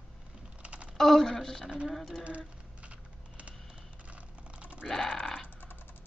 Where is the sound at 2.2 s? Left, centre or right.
Right.